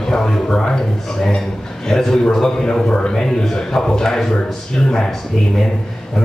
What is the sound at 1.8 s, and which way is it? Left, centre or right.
Speech, centre.